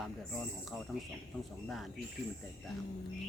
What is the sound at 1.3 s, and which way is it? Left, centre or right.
Speech, centre.